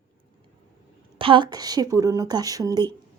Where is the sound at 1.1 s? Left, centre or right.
Centre.